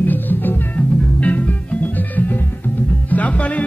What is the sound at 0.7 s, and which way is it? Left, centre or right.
Music, left.